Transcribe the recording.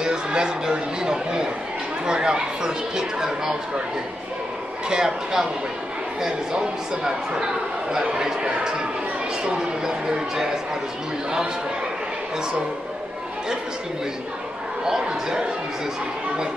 There's the legendary Lena Horne throwing out the first pitch at an All-Star game. Cab Calloway had his own semi-pro black baseball team. So did the legendary jazz artist Louis Armstrong. And so, interestingly, all the jazz musicians went